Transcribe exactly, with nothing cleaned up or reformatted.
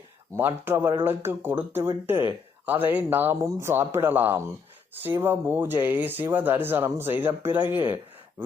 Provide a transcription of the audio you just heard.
மற்றவர்களுக்கு கொடுத்துவிட்டு அதை நாமும் சாப்பிடலாம். சிவ பூஜை, சிவ தரிசனம் செய்த பிறகு.